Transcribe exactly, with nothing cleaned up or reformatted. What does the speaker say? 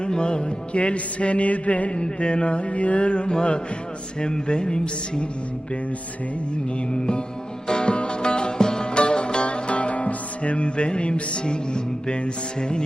Gel seni benden ayırma, sen benimsin ben seninim. Sen benimsin ben senin.